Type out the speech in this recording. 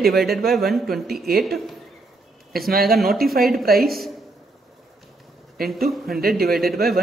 Divided by 128। इसमें आएगा notified price into 100 divided by.